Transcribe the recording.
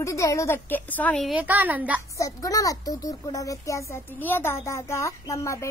ನುಡಿದೇಳುವುದಕ್ಕೆ ಸ್ವಾಮಿ ವಿವೇಕಾನಂದ. ಸದ್ಗುಣ ಮತ್ತು ದುರ್ಗುಣ ವ್ಯತ್ಯಾಸ ತಿಳಿಯದಾದಾಗ ನಮ್ಮ.